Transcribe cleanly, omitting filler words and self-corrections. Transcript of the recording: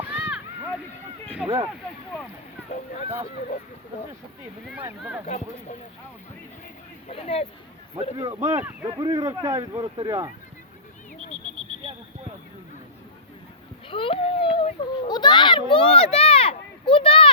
Лев. Скажи, що ти, ми не маємо за вас говорити. Матвій, Макс, забери гравця від воротаря. Удар буде! Удар!